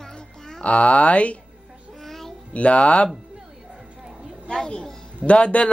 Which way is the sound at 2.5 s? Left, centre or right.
Left.